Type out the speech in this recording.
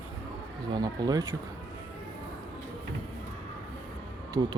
Зона поличок. Тут.